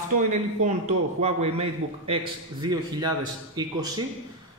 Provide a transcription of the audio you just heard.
Αυτό είναι λοιπόν το Huawei MateBook X 2020.